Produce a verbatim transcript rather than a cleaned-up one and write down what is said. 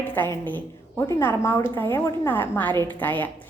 కాయ అండి. ఒకటి నరమామిడికాయ, ఒకటి మారేటికాయ.